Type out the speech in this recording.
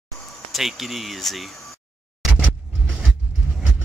Take it easy.